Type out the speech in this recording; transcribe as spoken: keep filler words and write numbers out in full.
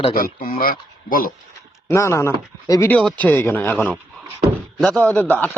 ডাকেন। তোমরা বলো। না না না, এই ভিডিও হচ্ছে এখানে এখনো। দেখো, আটকা।